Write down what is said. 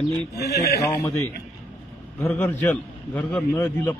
त्यांनी प्रत्येक गावामध्ये घर घर जल, घर घर नळ दिलं.